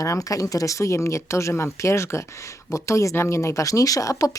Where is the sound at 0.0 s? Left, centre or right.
Left.